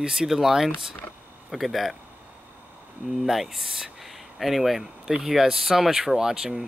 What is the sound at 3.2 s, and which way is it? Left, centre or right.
Speech, centre.